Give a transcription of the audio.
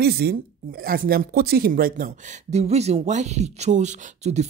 Reason, as in I'm quoting him right now, the reason why he chose to